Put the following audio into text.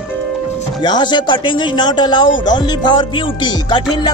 यहाँ से cutting is not allowed, only for beauty. कठिन।